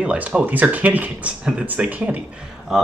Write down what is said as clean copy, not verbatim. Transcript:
Realized, oh, these are candy canes, and it's a candy.